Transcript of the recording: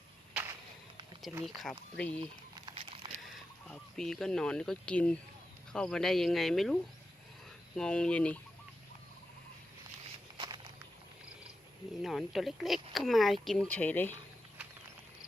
ก็จะมีขาวปลี ขาวปลีก็หนอนก็กิน เข้ามาได้ยังไงไม่รู้ งงอยู่นี่ มีหนอนตัวเล็กๆเข้ามากินเฉยเลย